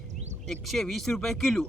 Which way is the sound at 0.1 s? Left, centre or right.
Right.